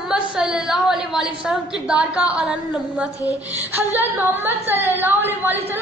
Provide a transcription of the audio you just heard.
सल्लल्लाहु अलैहि वसल्लम किरदार का आला नमूना थे। हज़रत मोहम्मद सल्लल्लाहु अलैहि वसल्लम।